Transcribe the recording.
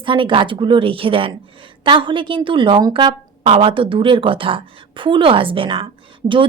স্থানে গাছগুলো রেখে দেন, তাহলে কিন্তু লঙ্কা পাওয়া তো দূরের কথা, ফুলও আসবে না। যদি